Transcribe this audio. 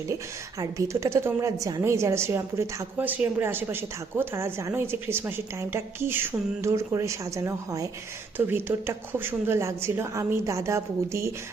আর ভিতরটা তো তোমরা জানোই, যারা শ্রীরামপুরে থাকো আর শ্রীরামপুরের আশেপাশে থাকো তারা জানোই যে ক্রিসমাসের টাইমটা কি সুন্দর করে সাজানো হয়। তো ভিতরটা খুব সুন্দর লাগছিল। আমি, দাদা, বৌদি।